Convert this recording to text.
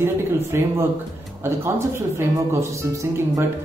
Theoretical framework or the conceptual framework of systems thinking, but